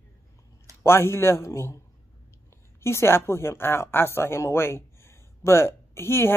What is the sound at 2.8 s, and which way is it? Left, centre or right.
Speech, left.